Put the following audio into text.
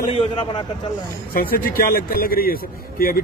योजना बनाकर चल रहे हैं। संसद जी, क्या लगता लग रही है कि अभी?